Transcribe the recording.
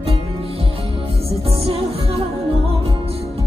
זה צל חלומות.